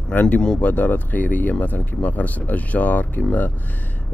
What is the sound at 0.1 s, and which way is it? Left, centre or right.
Speech, left.